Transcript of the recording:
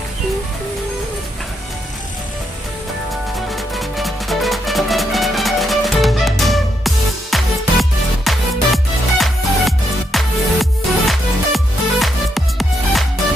(no speech)